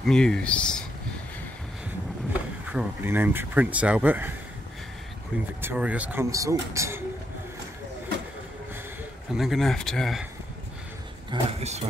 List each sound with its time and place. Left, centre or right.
0.0 s speech: centre
2.7 s speech: centre
5.6 s speech: centre
9.3 s speech: centre
11.2 s speech: right